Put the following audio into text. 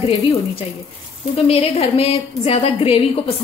Gravy होनी चाहिए, क्योंकि मेरे घर में ज़्यादा ग्रेवी को पसंद।